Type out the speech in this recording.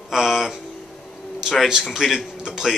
So I just completed the play.